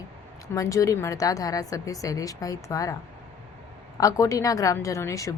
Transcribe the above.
મંજૂરી મળતા ધારાસભ્ય શૈલેષભાઈ દ્વારા અકોટીના ગ્રામજનોને શુભ.